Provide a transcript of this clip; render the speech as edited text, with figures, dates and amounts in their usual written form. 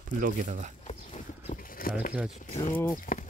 블럭에다가. 자, 이렇게 해가지고 쭉.